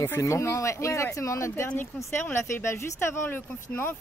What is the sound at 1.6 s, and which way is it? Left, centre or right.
Speech, left.